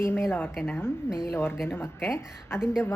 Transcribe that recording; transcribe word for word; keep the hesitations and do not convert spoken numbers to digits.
Female ഓർഗനും mail ഓർഗനും ഒക്കെ അതിൻ്റെ.